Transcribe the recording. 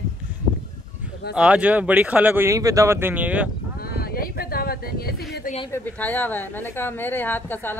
तो बस आज बड़ी खाला को यहीं पे दावत देनी है क्या? हाँ, यहीं पे दावत देनी है, इसीलिए तो यहीं पे बिठाया हुआ है। मैंने कहा मेरे हाथ का सालन।